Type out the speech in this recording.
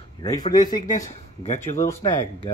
You ready for this, Ignis? Got your little snack.